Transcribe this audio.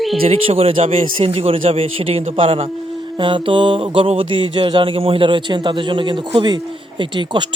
যে রিক্সা করে যাবে, সিএনজি করে যাবে, সেটি কিন্তু পারে না। তো গর্ভবতী যারা নাকি মহিলা রয়েছেন তাদের জন্য কিন্তু খুবই একটি কষ্ট।